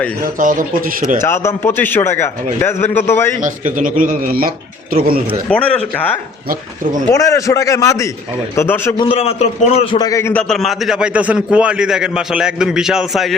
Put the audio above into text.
এটা চাওয়া দাম 2500 টাকা। চা দাম 2500 টাকা। হ্যাঁ ভাই। বেচবেন কত ভাই? আজকের জন্য কোনো দাম নেই, মাত্র 1500 টাকা। 1500, হ্যাঁ? মাত্র 1500। 1500 টাকায় মাদি। হ্যাঁ ভাই। তো দর্শক বন্ধুরা, মাত্র 1500 টাকায় কিন্তু আপনার মাদিটা পাইতেছেন। কোয়ালিটি দেখেন মাশাআল্লাহ, একদম বিশাল সাইজের।